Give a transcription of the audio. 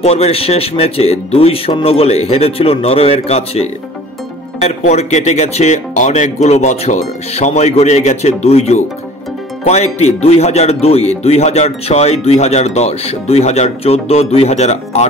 পর্বের শেষ ম্যাচে 2-0 গোলে হেরেছিল নরওয়ের কাছে। এরপর কেটে গেছে অনেকগুলো বছর, সময় গড়িয়ে গেছে দুই যুগ। কয়েকটি 2002, 2006, 2010, 2014, 2018।